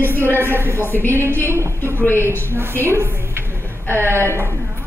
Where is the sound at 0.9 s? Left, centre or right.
Left.